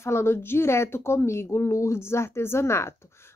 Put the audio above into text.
Falando direto comigo, Lurdes Artesanato.